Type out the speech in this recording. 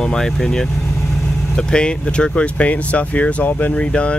In my opinion. The paint, the turquoise paint and stuff here has all been redone.